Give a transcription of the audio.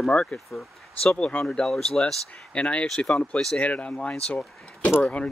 Market for several hundred dollars less, and I actually found a place that had it online, so for $100.